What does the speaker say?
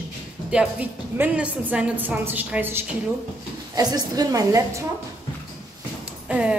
Der wiegt mindestens seine 20, 30 Kilo. Es ist drin mein Laptop.